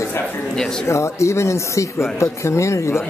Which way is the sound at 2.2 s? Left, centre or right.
Left.